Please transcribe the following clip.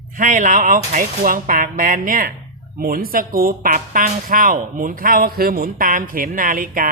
ให้เราเอาไขควงปากแบนเนี่ยหมุนสกรูปรับตั้งเข้า หมุนเข้าก็คือหมุนตามเข็มนาฬิกา